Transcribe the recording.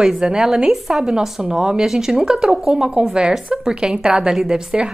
Né? Ela nem sabe o nosso nome, a gente nunca trocou uma conversa, porque a entrada ali deve ser